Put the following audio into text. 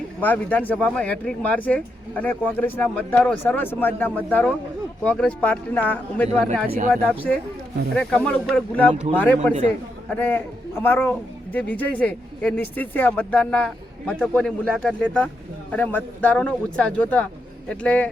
વા વિધાનસભામાં હેટ્રિક મારશે અને કોંગ્રેસના મતદારો, સર્વ સમાજના મતદારો કોંગ્રેસ પાર્ટીના ઉમેદવારને આશીર્વાદ આપશે અને કમળ ઉપર ગુલાબ ભારે પડશે અને અમારો જે વિજય છે એ નિશ્ચિત છે. આ મતદાનના મથકોની મુલાકાત લેતા અને મતદારોનો ઉત્સાહ જોતા એટલે.